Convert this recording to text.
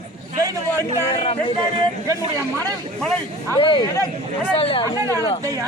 செய்து போகிறானே. என்னுடைய மனைவி அன்னதானத்தை.